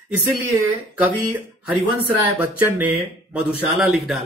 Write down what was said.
इसीलिए कवि हरिवंश राय बच्चन ने मधुशाला लिख डाला।